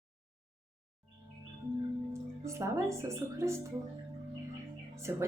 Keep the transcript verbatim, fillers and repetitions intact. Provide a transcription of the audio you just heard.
Слава Ісусу Христу! Сьогодні